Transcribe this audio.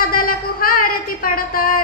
హారతి పడతారు.